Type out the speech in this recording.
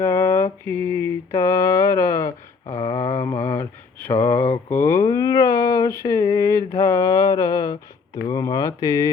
আখি তারা, আমার সকল রসের ধারা তোমাতে।